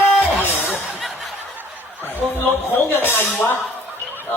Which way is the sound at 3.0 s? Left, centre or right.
Left.